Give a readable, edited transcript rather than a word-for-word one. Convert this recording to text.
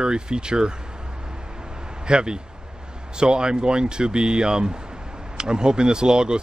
Very feature heavy. So I'm going to be, I'm hoping this will all go